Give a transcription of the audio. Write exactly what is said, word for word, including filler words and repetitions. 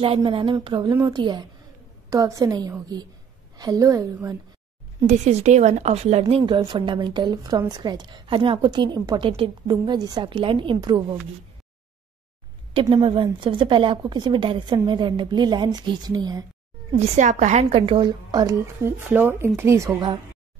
Line बनाने में problem होती है तो अब से नहीं होगी। Hello everyone, this is day one of learning drawing fundamental from scratch. आज मैं आपको तीन इंपॉर्टेंट टिप दूंगा जिससे आपकी लाइन इंप्रूव होगी। Tip number one, सबसे पहले आपको किसी भी डायरेक्शन में रैंडमली लाइंस खींचनी है जिससे आपका हैंड कंट्रोल और फ्लो इंक्रीज होगा।